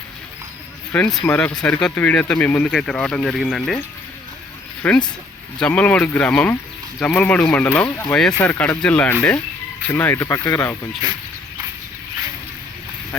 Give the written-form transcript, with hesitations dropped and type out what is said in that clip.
Friends, మరొక సరికొత్త వీడియోతో మీ ముందుకైతే రావడం జరిగిందండి. ఫ్రెండ్స్, జమ్మలమడుగు గ్రామం, జమ్మలమడుగు మండలం, వైఎస్ఆర్ కడప జిల్లా అండి. చిన్న ఇటు పక్కకు రావు కొంచెం.